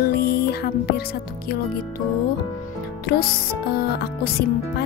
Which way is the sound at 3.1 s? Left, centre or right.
Left.